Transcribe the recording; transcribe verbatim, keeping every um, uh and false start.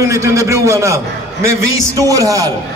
Under broarna. Men vi står här.